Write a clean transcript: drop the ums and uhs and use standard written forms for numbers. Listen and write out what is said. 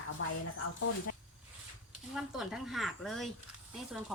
เอาใบแล้วก็เอาต้น ทั้งลำต้นทั้งหากเลย ในส่วนของ